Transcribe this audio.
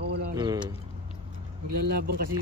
Wala na. Naglalaban kasi.